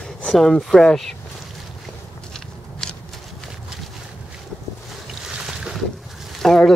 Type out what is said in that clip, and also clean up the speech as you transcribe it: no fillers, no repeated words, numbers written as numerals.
Some fresh